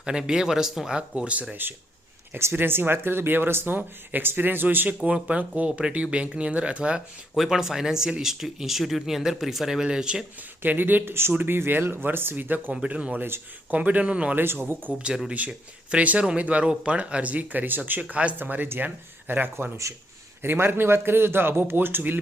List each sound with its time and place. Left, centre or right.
0.0 s speech: centre
1.1 s speech: right
2.3 s speech: right
5.0 s speech: right
7.3 s speech: centre
10.6 s speech: right
12.7 s speech: centre
14.3 s speech: right
14.9 s speech: centre; by 22.2 s right